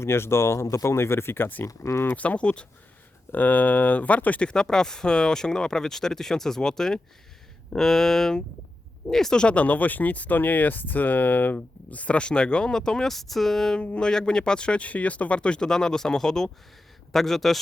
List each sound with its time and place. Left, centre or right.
0.0 s speech: left
1.6 s speech: left
2.1 s speech: left
3.3 s speech: left
4.4 s speech: centre
9.4 s speech: left; by 17.6 s centre